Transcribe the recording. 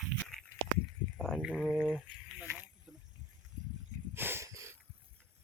आणि.